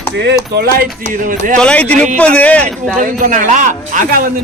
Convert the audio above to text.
920. 930. 30 சொன்னாங்களா? அக்கா வந்து.